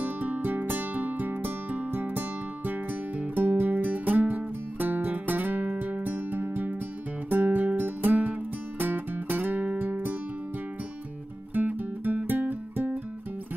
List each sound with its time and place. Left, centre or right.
0.0 s music: right
11.5 s music: right